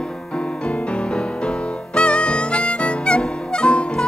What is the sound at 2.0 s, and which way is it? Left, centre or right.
Harmonica, left.